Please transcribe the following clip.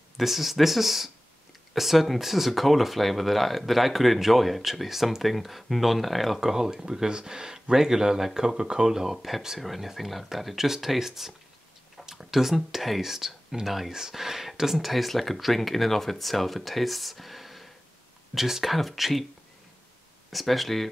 This is a cola flavor that I could enjoy, actually, something non-alcoholic, because regular like Coca-Cola or Pepsi or anything like that, it just doesn't taste nice. It doesn't taste like a drink in and of itself. It tastes just kind of cheap, especially.